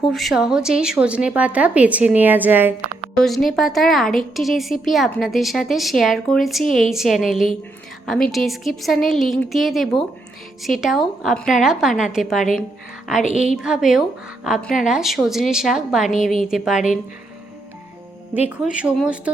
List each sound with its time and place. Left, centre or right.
0.0 s speech: centre
13.6 s speech: centre
16.1 s a woman's voice: left
16.4 s speech: centre
18.3 s speech: centre